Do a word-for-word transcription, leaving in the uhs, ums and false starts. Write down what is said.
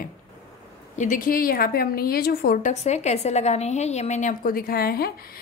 ये देखिए यहाँ पे हमने ये जो फोर टक्स है कैसे लगाने हैं ये मैंने आपको दिखाया है।